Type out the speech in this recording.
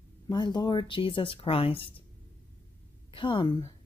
My Lord Jesus Christ, come.